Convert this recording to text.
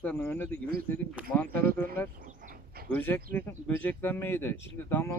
Önlediği gibi dediğim gibi mantara dönler. Böceklenmeyi de şimdi damla.